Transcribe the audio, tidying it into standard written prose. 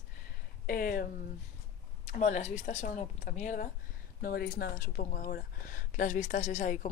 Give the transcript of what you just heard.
Bueno, las vistas son una puta mierda. No veréis nada, supongo, ahora. Las vistas es ahí como.